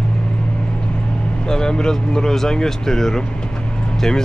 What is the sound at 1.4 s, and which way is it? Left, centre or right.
Speech, centre.